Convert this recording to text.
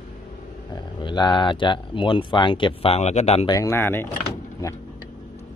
เวลาจะม้วนฟางเก็บฟางเราก็ดันไปข้างหน้านี้ นะ